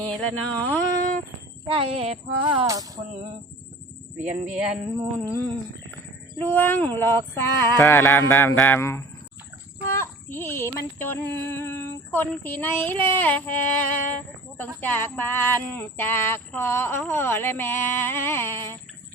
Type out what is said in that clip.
ละเนาะใจพ่อคุณ เวียนเวียนหมุน ลวงหลอกสา ตาลามตามตาม เพราะพี่มันจน คนที่ไหนแล ต้องจากบ้านจากพ่อและแม่